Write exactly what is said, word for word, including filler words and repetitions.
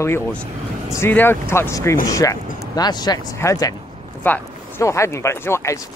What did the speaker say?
Doritos. See their touchscreen shit. That shit's hidden. In fact, it's not hidden, but it's not. It's.